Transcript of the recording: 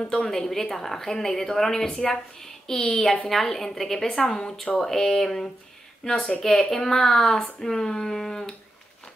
Montón de libretas, agenda y de toda la universidad, y al final entre que pesa mucho, no sé, que es más.